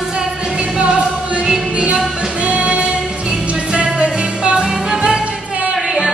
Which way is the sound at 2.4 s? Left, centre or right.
Right.